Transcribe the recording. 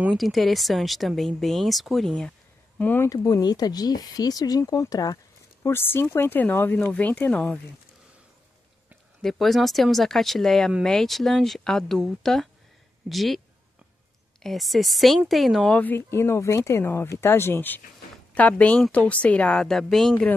Muito interessante também, bem escurinha. Muito bonita, difícil de encontrar, por R$ 59,99. Depois nós temos a Cattleya Maitland adulta de R$ 69,99, tá, gente? Tá bem touceirada, bem grande.